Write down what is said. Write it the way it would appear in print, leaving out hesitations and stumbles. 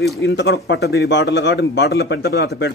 ఇంత కూడా పట్టదు ఈ బాటిల్ కాబట్టి బాటిల్లో పెద్ద పదార్థం.